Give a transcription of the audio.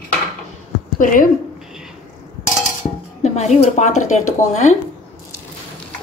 இந்த மாதிரி ஒரு பாத்திரத்தை எடுத்துக்கோங்க.